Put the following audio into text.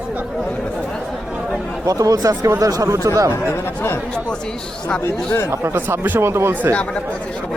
কত বলছে আজকে বাজারে সর্বোচ্চ দাম? 25, 26। আপনারটা 26-এর মতো বলছে। আমারটা 25।